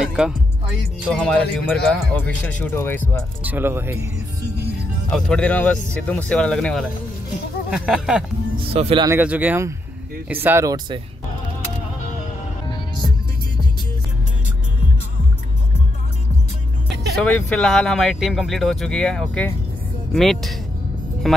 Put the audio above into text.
का तो हमारा ह्यूमर का ऑफिशियल शूट होगा इस बार। चलो भाई, अब थोड़ी देर में बस सिद्धू मूसेवाला लगने वाला है। सो फिलहाल निकल चुके हैं हम हिसार रोड से। सो भाई फिलहाल हमारी टीम कंप्लीट हो चुकी है। Okay, meet.